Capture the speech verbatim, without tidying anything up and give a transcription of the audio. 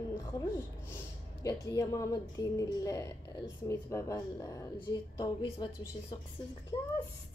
نخرج قالت لي يا ماما ديني لسميت بابا لجهة الطوبيس بغات تمشي لسوق السبت. قلت لها.